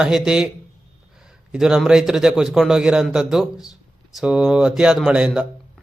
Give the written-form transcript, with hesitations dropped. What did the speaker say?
ಮಾಹಿತಿ. ಇದು ನಮ್ಮ ರೈತರದ್ದೇ ಕೊಚ್ಕೊಂಡು ಹೋಗಿರೋಂಥದ್ದು. ಸೊ ಅತಿಯಾದ ಮಳೆಯಿಂದ.